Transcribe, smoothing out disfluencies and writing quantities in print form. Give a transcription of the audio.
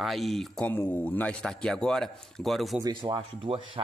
Aí, como nós está aqui agora eu vou ver se eu acho duas chaves.